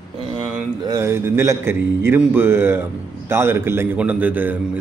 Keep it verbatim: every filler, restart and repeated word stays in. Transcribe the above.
இது நிலக்கரி, இரும்பு தாது இருக்குல்ல, இங்கே கொண்டு வந்து இது.